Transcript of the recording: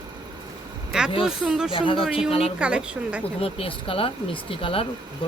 এত সুন্দর সুন্দর ইউনিক কালেকশন দেখেন। প্রথমে পেস্ট কালার, মিষ্টি কালার।